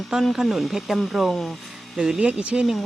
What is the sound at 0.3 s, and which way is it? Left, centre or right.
Speech, centre.